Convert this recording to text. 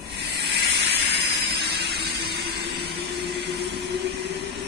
(no speech)